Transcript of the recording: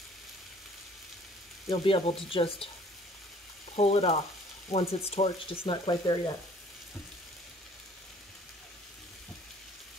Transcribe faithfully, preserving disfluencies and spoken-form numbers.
You'll be able to just pull it off once it's torched. It's not quite there yet.